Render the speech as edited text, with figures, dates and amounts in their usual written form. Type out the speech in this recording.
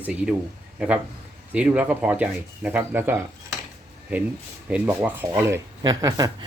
สีดูนะครับ สีดูแล้วก็พอใจนะครับ แล้วก็ เห็นบอกว่าขอเลย